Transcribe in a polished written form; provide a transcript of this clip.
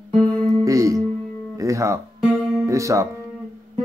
A, A half, A sharp.